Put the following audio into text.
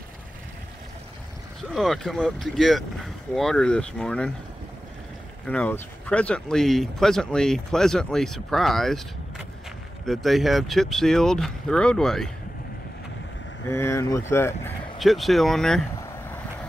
So I come up to get water this morning, and I was pleasantly, pleasantly, pleasantly surprised that they have chip sealed the roadway. And with that chip seal on there,